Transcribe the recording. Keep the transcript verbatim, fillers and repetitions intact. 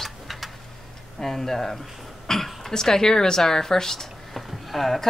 And um, this guy here was our first uh,